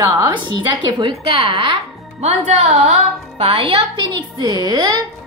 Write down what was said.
그럼 시작해볼까? 먼저 파이어 피닉스.